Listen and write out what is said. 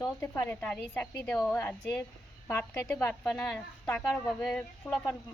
চলতে পারে তারই চাকরি দেওয়া, আর যে ভাত খাইতে ভাত পায় না, টাকার অভাবে পোলাপান।